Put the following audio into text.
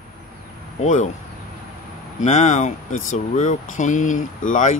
Oil. Now it's a real clean, light.